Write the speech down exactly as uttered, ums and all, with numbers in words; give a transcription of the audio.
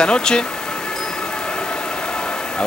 Noche.